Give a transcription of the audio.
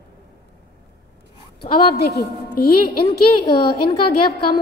तो अब आप देखिए ये इनका गैप कम।